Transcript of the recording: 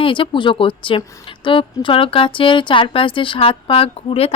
এই যে পুজো করছে। তো চড়ক গাছের চারপাশ দিয়ে 7 পাক ঘুরে।